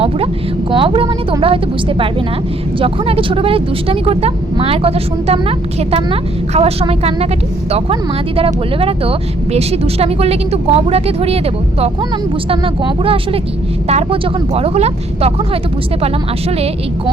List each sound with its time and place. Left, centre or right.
0.7 s speech: right
8.4 s speech: right
12.5 s speech: right